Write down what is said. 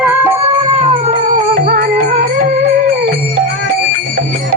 Ram Hare Hare.